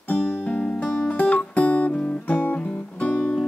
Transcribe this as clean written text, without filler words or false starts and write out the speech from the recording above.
(no speech)